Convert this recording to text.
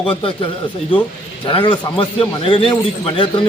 ಹೋಗುವಂಥ ಕೆಲಸ ಇದು. ಜನಗಳ ಸಮಸ್ಯೆ ಮನೆಗೇ ಹುಡುಕಿ ಮನೆ ಹತ್ರನೇ.